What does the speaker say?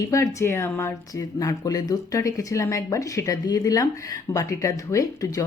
এবার যে আমার যে নারকলের দুধটা রেখেছিলাম একবারে, সেটা দিয়ে দিলাম। বাটিটা ধুয়ে একটু জল।